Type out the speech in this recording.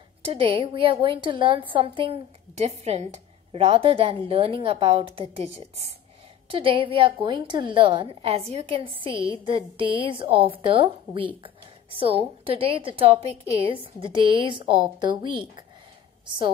Today we are going to learn something different rather than learning about the digits. Today we are going to learn, as you can see, the days of the week. So today the topic is the days of the week. So